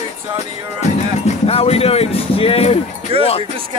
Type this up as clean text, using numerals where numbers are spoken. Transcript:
Tony, you're right there. How are we doing, Stu? Good. We've just